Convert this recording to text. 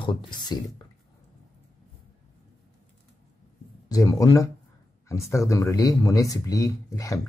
السالب. زي ما قلنا هنستخدم relay مناسب للحمل.